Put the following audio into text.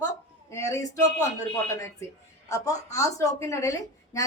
അപ്പോൾ റീസ്റ്റോക്ക് വന്നൊരു cotton maxi. അപ്പോൾ ആ സ്റ്റോക്കിന്റെ ഇടയിൽ ഞാൻ